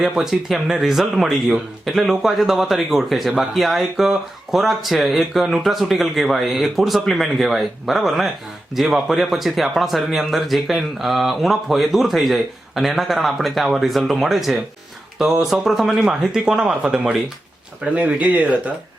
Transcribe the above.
પછીથી એમને રિઝલ્ટ મળી ગયું, એટલે લોકો આજે દવા તરીકે ઓળખે છે. બાકી આ એક ખોરાક છે, એક ન્યુટ્રાસ્યુટિકલ કહેવાય, એક ફૂડ સપ્લિમેન્ટ કહેવાય, બરાબર ને? જે વાપર્યા પછીથી આપણા શરીરની અંદર જે કંઈ ઉણપ હોય એ દૂર થઈ જાય અને એના કારણે આપણે ત્યાં આવા રિઝલ્ટો મળે છે. તો સૌપ્રથમ એની માહિતી કોના મારફતે મળી? આપણે મેં વિડીયો જોયો હતો.